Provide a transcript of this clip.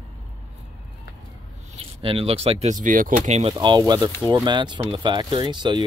And it looks like this vehicle came with all-weather floor mats from the factory, so you